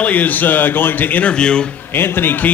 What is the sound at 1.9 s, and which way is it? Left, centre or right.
Speech, left.